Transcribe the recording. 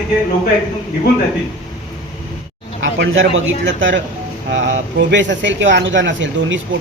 जे लोक आहेत तिथून निघून जातील. आपण जर बघितलं तर प्रोबेस असेल किंवा अनुदान असेल, दोन्ही स्पोर्ट.